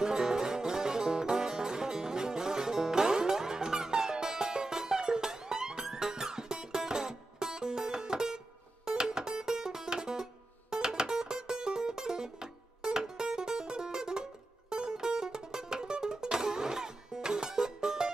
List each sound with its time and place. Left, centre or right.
0.0 s music: right